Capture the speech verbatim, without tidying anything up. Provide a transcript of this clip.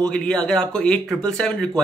के लिए अगर आपको eight triple seven require.